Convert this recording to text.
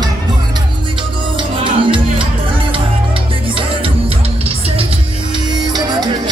When we done, we go go home. Boom, boom, up on the road, baby say vroom vroom. Say cheese.